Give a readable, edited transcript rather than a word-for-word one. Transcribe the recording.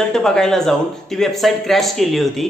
बघायला जाऊन ती वेबसाईट क्रॅश केली होती.